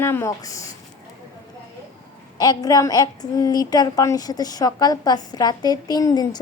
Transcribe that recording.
অ্যানামক্স 1 গ্রাম 1 litre পানির সাথে সকাল প্লাস রাতে 3 দিন।